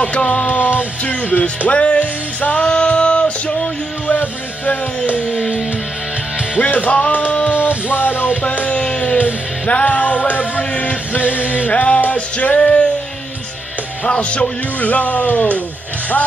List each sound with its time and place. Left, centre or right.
0.0 s speech: left
0.5 s a sound: left
1.7 s speech: left
2.5 s music: left
4.1 s music: left
6.6 s music: left
7.9 s music: left
8.8 s music: left
12.5 s music: left
14.0 s music: left
14.8 s speech: left